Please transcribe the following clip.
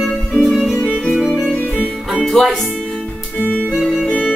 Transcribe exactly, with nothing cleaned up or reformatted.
And twice.